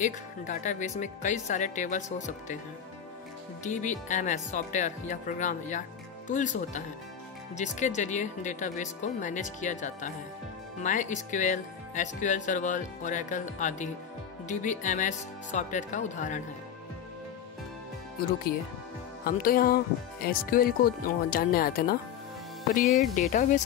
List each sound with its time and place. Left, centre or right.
0.0 s speech: left
3.6 s speech: left
19.2 s speech: left
22.8 s speech: centre